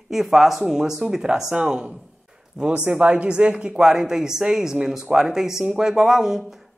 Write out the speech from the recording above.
E faço uma subtração. Você vai dizer que 46 menos 45 é igual a 1.